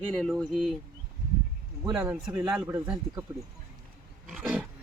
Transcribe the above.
गेलेलो हे गुलाला सगळे लाल भडक झालती कपडे.